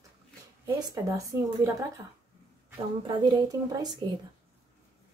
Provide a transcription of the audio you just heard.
Esse pedacinho eu vou virar pra cá. Então, um pra direita e um pra esquerda.